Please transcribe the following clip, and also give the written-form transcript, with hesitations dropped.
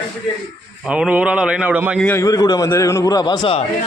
அவனு ஒரு ஆளாக லைனாக விடாம இங்கே இவருக்கு விடாம இந்த இவனுக்கு குருவா பாசா.